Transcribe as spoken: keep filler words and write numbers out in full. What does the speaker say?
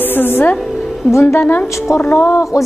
Sizni bundan ham chuqurroq.